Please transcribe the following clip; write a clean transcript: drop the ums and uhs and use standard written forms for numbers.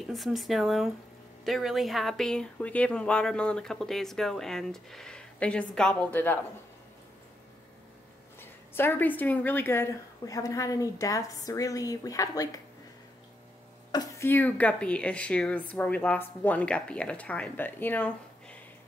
Eating some Snello. They're really happy. We gave them watermelon a couple days ago and they just gobbled it up. So everybody's doing really good. We haven't had any deaths really. We had like a few guppy issues where we lost one guppy at a time, but you know,